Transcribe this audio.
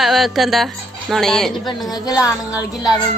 വെക്കെന്താ നുണയെ? പെണ്ണുങ്ങൾക്കില്ല ആണുങ്ങൾക്കില്ലാതെ.